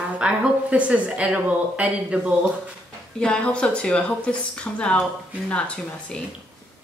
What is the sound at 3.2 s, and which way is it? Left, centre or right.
Speech, centre.